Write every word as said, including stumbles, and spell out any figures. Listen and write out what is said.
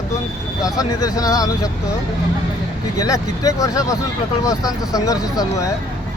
असं निदर्शनास आणू शकतो की गेल्या कित्येक वर्षापासून प्रकल्पग्रस्तांचा संघर्ष चालू आहे.